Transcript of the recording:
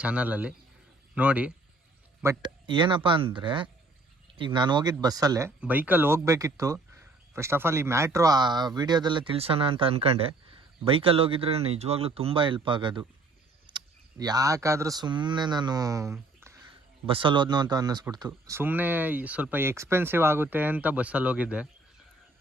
ಚಾನಲಲ್ಲಿ ನೋಡಿ. ಬಟ್ ಏನಪ್ಪ ಅಂದರೆ, ಈಗ ನಾನು ಹೋಗಿದ್ದು ಬಸ್ಸಲ್ಲೇ, ಬೈಕಲ್ಲಿ ಹೋಗಬೇಕಿತ್ತು. First of all ಈ ಮ್ಯಾಟ್ರು ಆ ವಿಡಿಯೋದಲ್ಲೇ ತಿಳಿಸೋಣ ಅಂತ ಅಂದ್ಕೊಂಡೆ. ಬೈಕಲ್ಲಿ ಹೋಗಿದ್ರೆ ನಿಜವಾಗ್ಲೂ ತುಂಬ ಹೆಲ್ಪ್ ಆಗೋದು. ಯಾಕಾದರೂ ಸುಮ್ಮನೆ ನಾನು ಬಸ್ಸಲ್ಲಿ ಹೋದ್ನೋ ಅಂತ ಅನ್ನಿಸ್ಬಿಡ್ತು. ಸುಮ್ಮನೆ ಸ್ವಲ್ಪ ಎಕ್ಸ್ಪೆನ್ಸಿವ್ ಆಗುತ್ತೆ ಅಂತ ಬಸ್ಸಲ್ಲಿ ಹೋಗಿದ್ದೆ.